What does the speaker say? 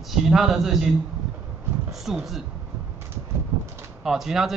其他的这些数字，好，其他这。